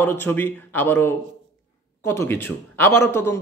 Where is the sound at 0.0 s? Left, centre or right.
Centre.